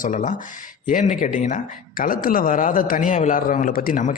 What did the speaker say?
சொல்லலாம். ஏன்னு கேட்டிங்கன்னா, களத்தில் வராத தனியாக விளாட்றவங்கள பற்றி நமக்கு